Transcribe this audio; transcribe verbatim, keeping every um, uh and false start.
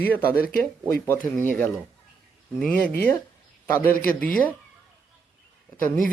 তাদেরকে ওই পথে নিয়ে গেল। নিয়ে গিয়ে তাদেরকে দিয়ে একটা নিজে।